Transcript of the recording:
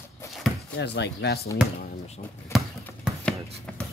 He has like Vaseline on him or something.